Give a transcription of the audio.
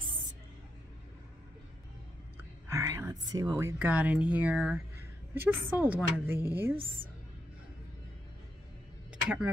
All right, let's see what we've got in here. I just sold one of these. Can't remember.